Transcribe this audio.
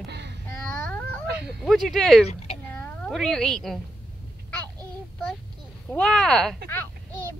No. What'd you do? No. What are you eating? I eat bookie. Why? I eat.